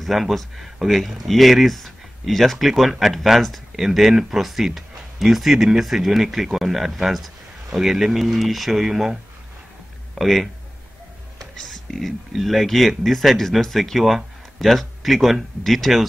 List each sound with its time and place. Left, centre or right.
0.0 s speech: centre
11.3 s music: centre
12.3 s speech: centre